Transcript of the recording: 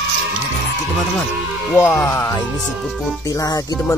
Ini ada lagi teman-teman. Wah, ini siput putih lagi teman.